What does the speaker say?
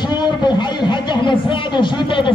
بحي الحاج أحمد سعد وشيبة أبو.